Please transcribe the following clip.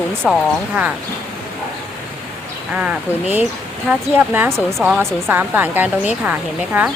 02 ค่ะ ผืนนี้ถ้าเทียบนะ 02 กับ 03 ต่างกันตรงนี้ค่ะ เห็นไหมคะ